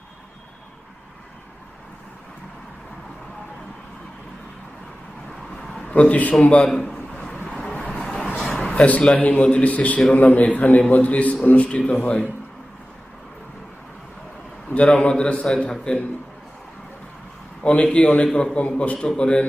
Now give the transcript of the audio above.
প্রতি সোমবার ইসলাহি মজলিসের শিরোনামে এখানে মজলিস অনুষ্ঠিত হয়। যারা মাদ্রাসায় থাকেন অনেকেই অনেক রকম কষ্ট করেন।